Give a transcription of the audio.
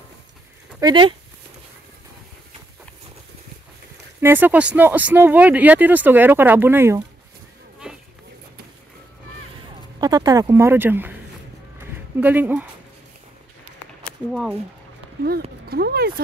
おいで。ね、そこスノーボードやってる人がやるから危ないよ。当たったら困るじゃん。Ang galing oh. Wow. この前さ。